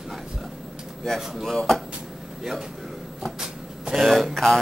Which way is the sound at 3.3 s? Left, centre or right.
Centre.